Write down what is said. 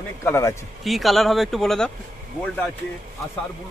অনেক কালার আছে। কি কালার হবে একটু বলে দাও। গোল্ড আছে, আসার ব্লু।